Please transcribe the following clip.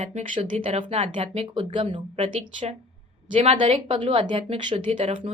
આધ્યાત્મિક શુદ્ધિ તરફના આધ્યાત્મિક ઉદ્ગમનું પ્રતીક છે, જેમાં દરેક પગલું આધ્યાત્મિક શુદ્ધિ તરફનું.